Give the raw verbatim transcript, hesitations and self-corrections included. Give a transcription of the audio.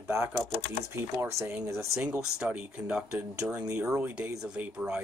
Back up what these people are saying is a single study conducted during the early days of vaporizing.